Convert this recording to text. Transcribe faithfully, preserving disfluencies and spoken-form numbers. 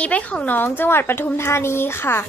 นี้เป็นของน้องจังหวัดปทุมธานีค่ะ